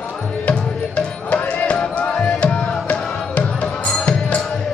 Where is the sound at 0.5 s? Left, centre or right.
Left.